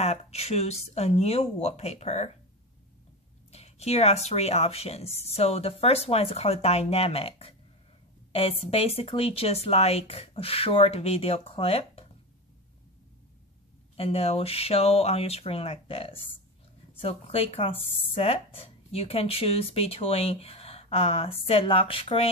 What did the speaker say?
Tap choose a new wallpaper. Here are three options. So the first one is called dynamic. It's basically just like a short video clip, and it will show on your screen like this. So click on set. You can choose between set lock screen.